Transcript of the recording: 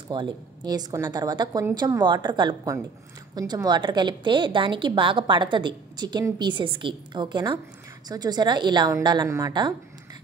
వేసుకున్న తర్వాత కొంచెం వాటర్ కలుపుకోండి. కొంచెం వాటర్ కలిపితే దానికి బాగా పడుతుంది చికెన్ పీసెస్కి, ఓకేనా. సో చూసారా, ఇలా ఉండాలన్నమాట.